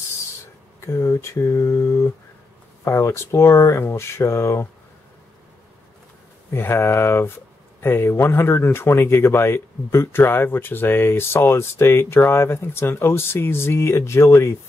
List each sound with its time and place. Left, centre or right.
0.7 s speech: left
6.5 s speech: left